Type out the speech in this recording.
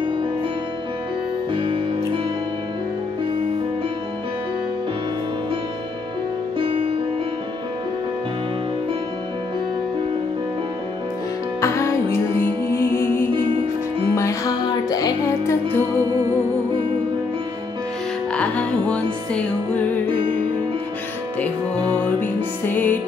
I will leave my heart at the door. I won't say a word, they've all been said.